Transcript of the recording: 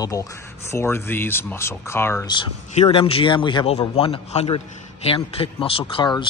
For these muscle cars. Here at MGM, we have over 100 hand-picked muscle cars.